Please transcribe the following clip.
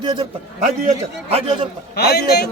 2000 কয়, আয় 2000, আয় 2000 কয়, আয় 2000।